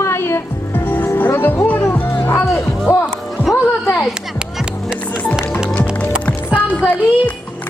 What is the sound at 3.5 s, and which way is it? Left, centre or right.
Music, centre.